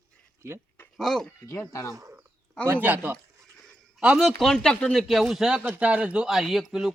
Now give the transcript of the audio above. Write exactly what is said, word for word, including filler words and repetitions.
ઘેર? હવ. ઘેર તારા આમ પછી આ તો અમુક કોન્ટ્રાક્ટરને કહેવું છે કે તારે જો આ એક પેલું.